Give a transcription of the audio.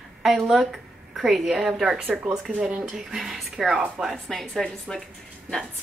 I look crazy. I have dark circles because I didn't take my mascara off last night, so I just look nuts.